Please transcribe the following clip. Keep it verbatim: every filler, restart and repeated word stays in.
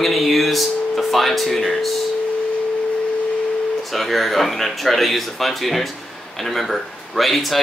I'm gonna use the fine tuners. So here I go. I'm gonna try to use the fine tuners, and remember, righty tighty.